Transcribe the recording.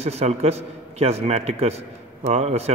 This is sulcus chiasmaticus.